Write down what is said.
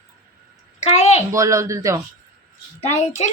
काय आहे? बॉल लावून दिल तेव्हा. काय आहे? चल.